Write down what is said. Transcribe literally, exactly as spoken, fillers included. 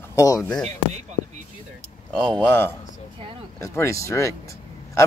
Oh, man. Can't vape on the beach either. Oh, wow. Okay, I don't It's pretty strict.